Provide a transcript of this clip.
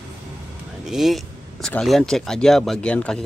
Nah, ini sekalian cek aja bagian kaki.